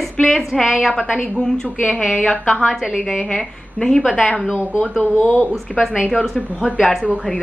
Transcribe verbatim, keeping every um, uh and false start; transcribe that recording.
Misplaced हैं या पता नहीं गुम चुके हैं या कहाँ चले गए हैं, नहीं पता है हम लोगों को। तो वो उसके पास नहीं थे और उसने बहुत प्यार से वो खरीदा।